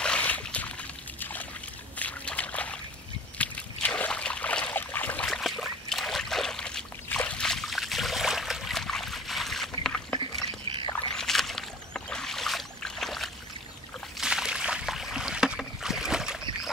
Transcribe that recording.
(no speech)